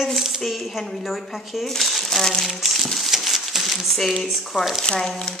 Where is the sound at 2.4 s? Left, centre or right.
Centre.